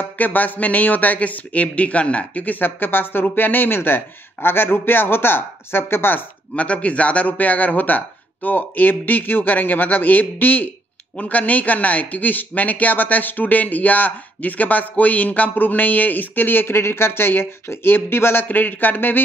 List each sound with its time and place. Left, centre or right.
0.0 s a man's voice: left